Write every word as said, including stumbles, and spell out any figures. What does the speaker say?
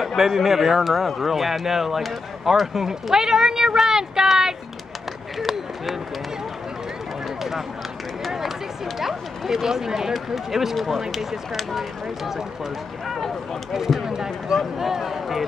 They didn't have any earned runs, really. Yeah, no, like our own. Way to earn your runs, guys. Good game. Well, it's not really great. It was their coaches It was close. Like they just graduated high school. It's a close game. Still in diapers. Dude.